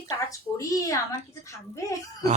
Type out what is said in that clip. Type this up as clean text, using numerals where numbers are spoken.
কাজ করি, আমার কিছু থাকবে?